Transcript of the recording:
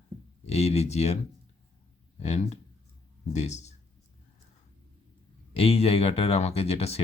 এই region and this, এই জায়গাটার আমাকে যেটা।